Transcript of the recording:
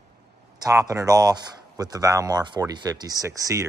Topping it off with the Valmar 4056 cedar.